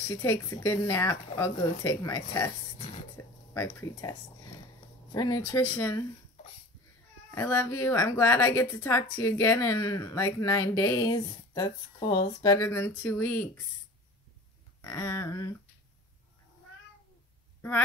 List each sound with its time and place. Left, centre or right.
0.1 s speech: centre
3.2 s a sound: centre
3.5 s speech: centre
5.1 s speech: centre
7.2 s speech: centre
14.8 s speech: centre
17.6 s a sound: centre